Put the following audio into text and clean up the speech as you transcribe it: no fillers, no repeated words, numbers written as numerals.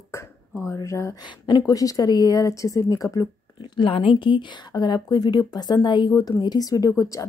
और मैंने कोशिश करी है यार अच्छे से मेकअप लुक लाने की। अगर आपको ये वीडियो पसंद आई हो तो मेरी इस वीडियो को ज़्यादा।